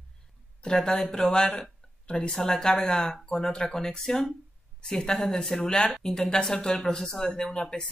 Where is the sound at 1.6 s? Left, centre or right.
Left.